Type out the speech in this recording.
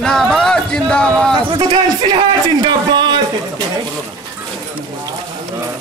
जिंदाबाद जिंदाबाद। शत्रुघ्न सिन्हा जिंदाबाद।